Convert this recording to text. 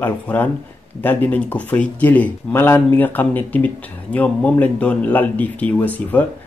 Alxuraan daal dinañ ko fay jëlee. Malaan mi nga xam ne tamit ñoom moom lañ doon lal di ci wasifa.